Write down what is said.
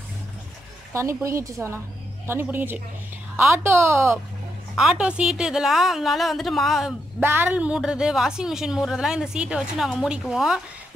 தண்ணி பிடுங்கிடுச்சு சானா, தண்ணி பிடுங்கிடுச்சு. ஆட்டோ சீட்டு இதெல்லாம், அதனால வந்துட்டு பேரல் மூடுறது, வாஷிங் மிஷின் மூடுறதெல்லாம் இந்த சீட்டை வச்சு நாங்கள் மூடிக்குவோம்.